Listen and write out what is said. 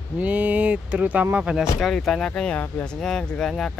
Ini terutama banyak sekali ditanyakan ya. Biasanya yang ditanyakan